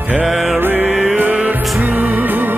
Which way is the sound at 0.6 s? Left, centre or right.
Right.